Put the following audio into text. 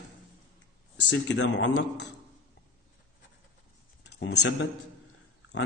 السلك ده معلق ومثبت.